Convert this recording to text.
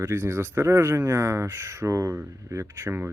Різні застереження, що як чим.